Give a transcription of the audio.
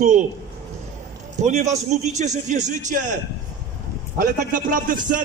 Ponieważ mówicie, że wierzycie, ale tak naprawdę w sercu.